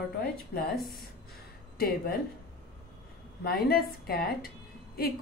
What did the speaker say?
H plus table minus cat.